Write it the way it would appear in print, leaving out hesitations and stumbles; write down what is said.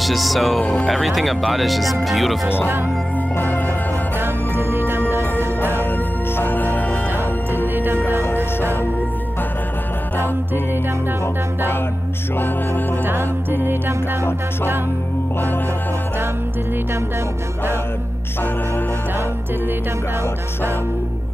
Just so, everything about it is just beautiful.